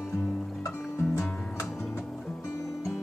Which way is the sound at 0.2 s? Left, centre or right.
Left.